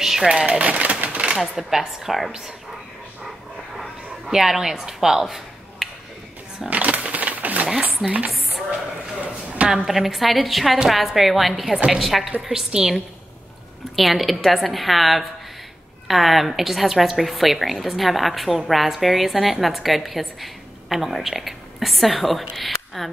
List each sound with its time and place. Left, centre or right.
0.0 s a sound: centre
0.5 s speech: right
1.1 s a sound: right
1.5 s a woman's voice: centre
4.3 s a woman's voice: centre
6.7 s a sound: right
8.0 s speech: right
9.8 s a woman's voice: centre
13.9 s a woman's voice: centre